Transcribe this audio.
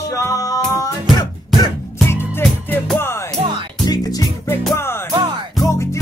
Take it, take it, one. Chica, chica, big one.